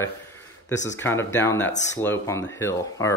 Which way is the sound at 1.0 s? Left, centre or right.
Centre.